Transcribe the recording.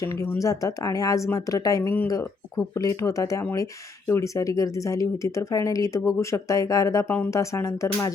घेऊन जातात. आणि आज मात्र टायमिंग खूप लेट होता, त्यामुळे एवढी सारी गर्दी झाली होती. तर फायनली इथं बघू शकता, एक अर्धा पाऊण तासानंतर माझ्या.